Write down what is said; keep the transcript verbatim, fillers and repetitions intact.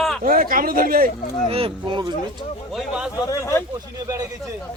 কামড়ে ধরবে। পনেরো বিশ মিনিট। ওই মাছ ধরে ভাই।